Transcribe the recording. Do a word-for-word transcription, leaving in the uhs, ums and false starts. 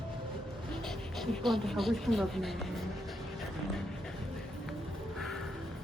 이뻐한테 가고 싶은가 보네.